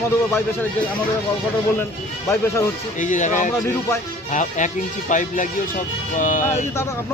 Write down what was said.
আমাদের by pressure, যে আমাদের অপারেটর বললেন বাই প্রেশার হচ্ছে। এই যে দেখা যাচ্ছে আমরা নিরুপায়। 1 ইঞ্চি পাইপ লাগিয়েও সব। হ্যাঁ, এই যে তারা।